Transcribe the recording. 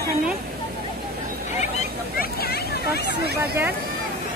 এখানে কক্সবাজার।